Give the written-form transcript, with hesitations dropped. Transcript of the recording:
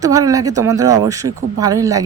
তো ভালো লাগে, তোমাদেরও অবশ্যই খুব ভালোই লাগে।